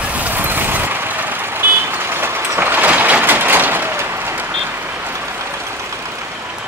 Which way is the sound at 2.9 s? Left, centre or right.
Right.